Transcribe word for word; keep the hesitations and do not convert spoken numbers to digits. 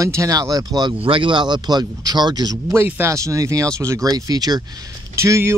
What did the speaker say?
one ten outlet plug, regular outlet plug charges way faster than anything else, was a great feature. two U.